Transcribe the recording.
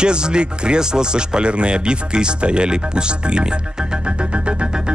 Исчезли, кресла со шпалерной обивкой стояли пустыми.